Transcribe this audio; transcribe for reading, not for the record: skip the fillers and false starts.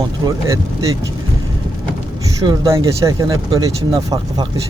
Kontrol ettik. Şuradan geçerken hep böyle içimden farklı farklı.